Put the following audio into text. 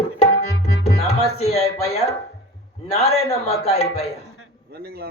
నమస్తే అయిపోయా, నారాయణమ్మక్క అయిపోయా.